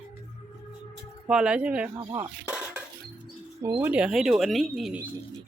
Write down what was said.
พอแล้วใช่ไหมคะพ่อ โอ้เดี๋ยวให้ดูอันนี้นี่นี่นี่นี่